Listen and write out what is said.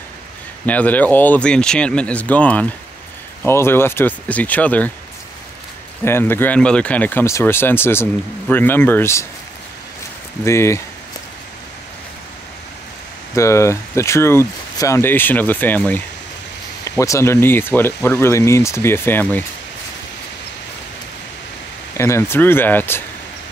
Now that all of the enchantment is gone, all they're left with is each other, and the grandmother kind of comes to her senses and remembers the true foundation of the family, what's underneath, what it really means to be a family. And then through that,